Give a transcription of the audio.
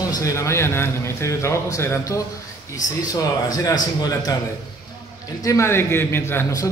11 de la mañana en el Ministerio de Trabajo se adelantó y se hizo ayer a las 5 de la tarde. El tema de que mientras nosotros